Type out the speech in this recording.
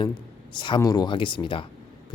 3으로 하겠습니다.